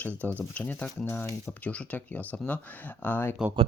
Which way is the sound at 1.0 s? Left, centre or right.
Left.